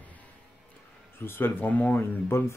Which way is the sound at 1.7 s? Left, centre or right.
Left.